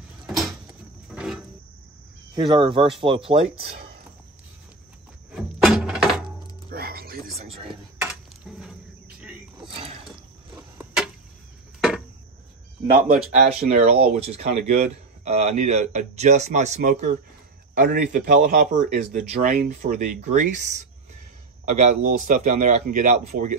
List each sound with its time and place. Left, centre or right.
1.1 s music: centre
2.3 s a man's voice: centre
5.3 s music: centre
6.7 s music: right
7.6 s a sound: centre
10.0 s a sound: centre
12.9 s a man's voice: right